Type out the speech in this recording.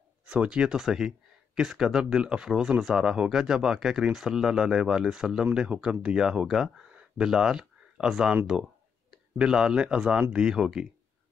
सोचिए तो सही, किस कदर दिल अफरोज़ नज़ारा होगा जब आका करीम सल्लल्लाहु अलैहि वसल्लम ने हुक्म दिया होगा, बिलाल अज़ान दो। बिलाल ने अज़ान दी होगी।